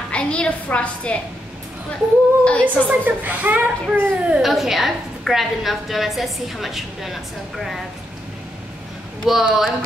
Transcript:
I need to frost it. Ooh, this is like the pet room. Okay, I've grabbed enough donuts. Let's see how much donuts I've grabbed. Whoa, I've